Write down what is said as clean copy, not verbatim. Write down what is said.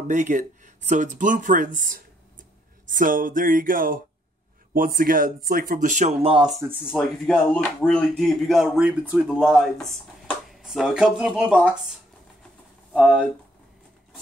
Make it. So it's blueprints. So there you go. Once again, it's like from the show Lost. It's just like if you gotta look really deep, you gotta read between the lines. So it comes in a blue box.